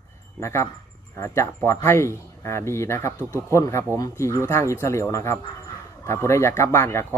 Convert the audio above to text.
นะครับ จะปลอดภัยดีนะครับ ทุกๆคนครับผมที่อยู่ทางอิสราเอลนะครับ ถ้าผู้ใดอยากกลับบ้านก็ขอ